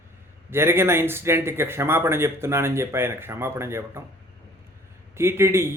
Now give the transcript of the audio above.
జరిగిన ఇన్సిడెంట్కి క్షమాపణ చెప్తున్నానని చెప్పి ఆయన క్షమాపణ చెప్పటం, టీటీడీ.